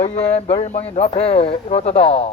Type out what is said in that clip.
너희의 멸망이 눈앞에 이루어도다.